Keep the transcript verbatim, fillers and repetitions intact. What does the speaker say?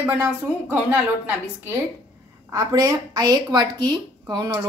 બનાવશું ઘઉંના લોટના બિસ્કિટ. આપણે આ એક વાટકી ઘઉંનો લોટ.